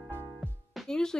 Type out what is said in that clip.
Usually.